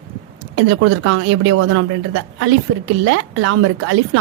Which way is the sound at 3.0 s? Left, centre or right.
Right.